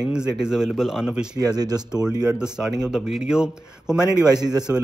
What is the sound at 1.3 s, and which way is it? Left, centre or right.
Speech, right.